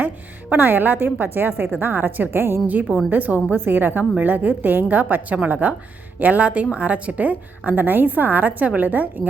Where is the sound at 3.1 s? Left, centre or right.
Right.